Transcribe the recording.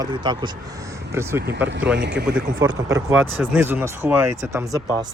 Також присутні парктроніки, буде комфортно паркуватися. Знизу у нас ховається там запас.